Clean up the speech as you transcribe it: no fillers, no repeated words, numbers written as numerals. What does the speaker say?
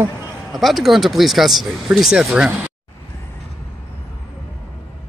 About to go into police custody. Pretty sad for him.